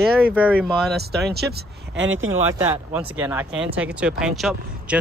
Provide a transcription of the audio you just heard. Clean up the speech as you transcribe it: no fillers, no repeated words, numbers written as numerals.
Very, very minor stone chips, anything like that. Once again, I can take it to a paint shop just